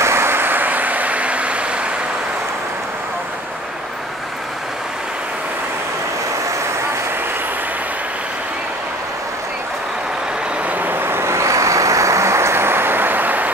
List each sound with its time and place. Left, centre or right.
0.0 s vehicle: right
10.7 s vehicle: right